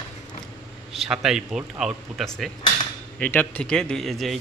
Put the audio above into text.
27 volt output আছে। এটার থেকে যে।